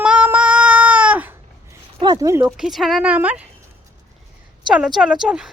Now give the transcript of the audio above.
মামা, মা তুমি লক্ষ্মী ছাড়া না আমার। চলো চলো চলো।